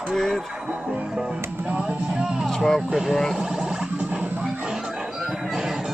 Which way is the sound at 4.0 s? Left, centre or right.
Right.